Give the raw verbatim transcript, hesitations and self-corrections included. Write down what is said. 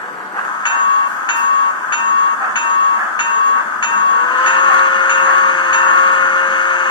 (no speech)